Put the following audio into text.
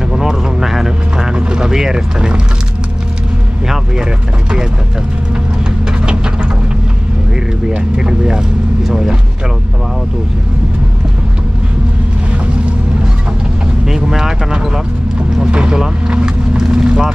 Kun norsun nähnyt tuota vierestä, niin ihan vierestä, niin tietää, että se on hirviä, hirviä iso ja pelottava otus. Ja niin kuin me aikana tuolla oltiin tuolla.